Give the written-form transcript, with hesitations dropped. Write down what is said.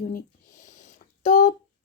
Unique. তো।